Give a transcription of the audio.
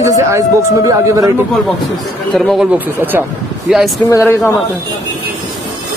जैसे ice box में भी आगे variety, thermocol boxes. Thermocol boxes, अच्छा ये आइसक्रीम वगैरह के काम आते हैं।